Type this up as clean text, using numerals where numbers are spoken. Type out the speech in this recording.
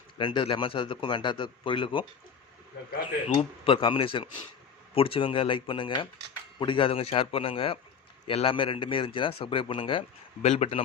ரெண்டு லெமன் சாதத்துக்கும் வெண்டைக்காய் பொரியலுக்கும் super combination. பிடிச்சவங்க லைக் பண்ணுங்கள், பிடிக்காதவங்க ஷேர் பண்ணுங்கள். எல்லாமே ரெண்டுமே இருந்துச்சுன்னா சப்ஸ்கிரைப் பண்ணுங்கள், பெல் பட்டனை.